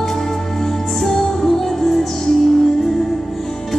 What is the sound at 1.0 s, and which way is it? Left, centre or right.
Music, centre.